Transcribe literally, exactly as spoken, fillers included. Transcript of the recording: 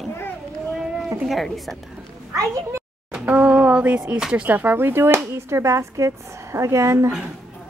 I think I already said that. Oh, all these Easter stuff. Are we doing Easter baskets again?